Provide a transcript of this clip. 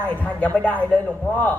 ท่านยังไม่ได้เลยหลวงพ่อ